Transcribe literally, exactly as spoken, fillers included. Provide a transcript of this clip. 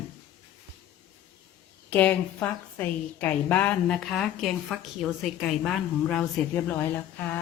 แกงฟักใส่ไก่บ้านนะคะ แกงฟักเขียวใส่ไก่บ้านของเราเสร็จเรียบร้อยแล้วค่ะ